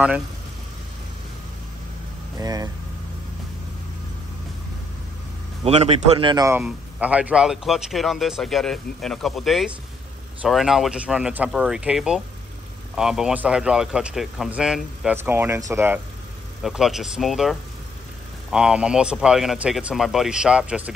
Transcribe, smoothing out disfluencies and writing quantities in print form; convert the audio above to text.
Running. Yeah. We're gonna be putting in a hydraulic clutch kit on this. I get it in a couple days. So right now we're just running a temporary cable. But once the hydraulic clutch kit comes in, that's going in so that the clutch is smoother. I'm also probably gonna take it to my buddy's shop just to